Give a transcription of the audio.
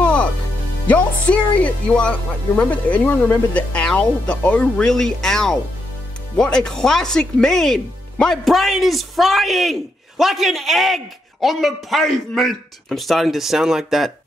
Y'all serious? You are, you remember, anyone remember the owl? The oh really owl? What a classic meme! My brain is frying like an egg on the pavement! I'm starting to sound like that.